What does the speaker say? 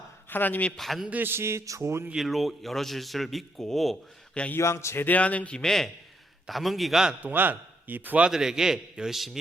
하나님이 반드시 좋은 길로 열어주실 줄 믿고 그냥 이왕 제대하는 김에 남은 기간 동안 이 부하들에게 열심히